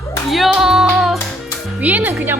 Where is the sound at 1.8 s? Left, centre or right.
Right.